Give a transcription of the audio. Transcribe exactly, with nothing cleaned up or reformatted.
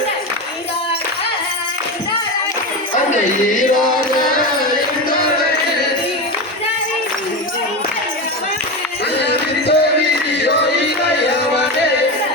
அந்த ஈராக.